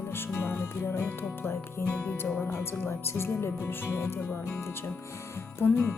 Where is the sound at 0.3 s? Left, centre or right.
Left.